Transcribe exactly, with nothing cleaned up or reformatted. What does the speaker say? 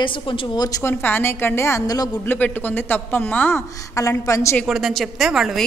కొంచెం ఓర్చుకొని ఫ్యాన్ వేయకండి, అందులో గుడ్లు పెట్టుకుంది తప్పమ్మా, అలాంటి పని చేయకూడదని చెప్తే వాళ్ళు.